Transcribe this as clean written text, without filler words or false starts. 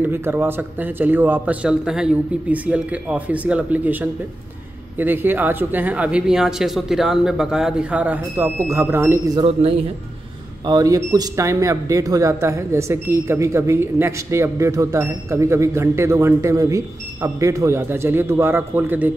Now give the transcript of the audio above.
भी करवा सकते हैं। चलिए वापस चलते हैं UPPCL के ऑफिशियल एप्लीकेशन पे। ये देखिए आ चुके हैं। अभी भी यहाँ 693 बकाया दिखा रहा है, तो आपको घबराने की ज़रूरत नहीं है। और ये कुछ टाइम में अपडेट हो जाता है, जैसे कि कभी कभी next day update होता है, कभी कभी घंटे 2 घंटे में भी अपडेट हो जाता है। चलिए दोबारा खोल के देखते।